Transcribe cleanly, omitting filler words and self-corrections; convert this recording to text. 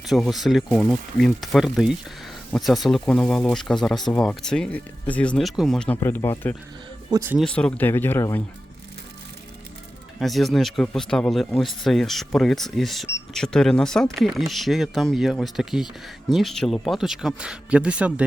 Цього силікону, він твердий. Оця силиконова ложка зараз в акції. Зі знижкою можна придбати по ціні 49 гривень. Зі знижкою поставили ось цей шприц із 4 насадки, і ще там є ось такий ніж чи лопаточка 59.